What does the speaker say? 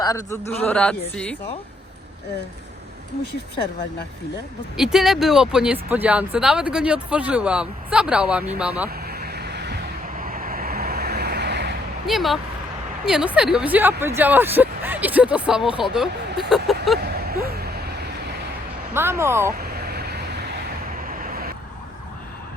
Bardzo dużo Ale racji. Wiesz co? Musisz przerwać na chwilę, bo I tyle było po niespodziance, nawet go nie otworzyłam. Zabrała mi mama. Nie ma. Nie no serio, wzięła, powiedziała, że idzie do samochodu. Mamo!